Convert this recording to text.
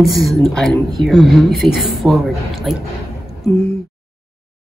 This is an item here. You face forward, like.